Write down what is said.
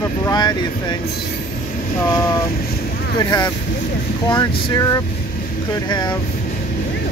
A variety of things. Could have corn syrup, could have